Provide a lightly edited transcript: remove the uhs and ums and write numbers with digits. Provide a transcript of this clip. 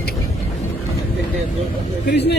Krishna.